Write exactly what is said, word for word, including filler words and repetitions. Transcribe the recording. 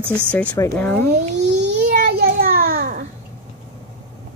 To search right now. Yeah, yeah, yeah.